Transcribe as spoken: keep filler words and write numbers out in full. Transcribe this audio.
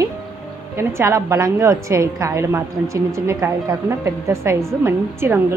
కానీ చాలా బలంగా వచ్చాయి కాయలు మాత్రం. చిన్న చిన్న కాయలు కాకుండా పెద్ద సైజు, మంచి రంగులో.